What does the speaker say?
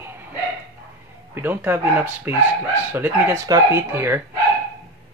We don't have enough space, class. So let me just copy it here.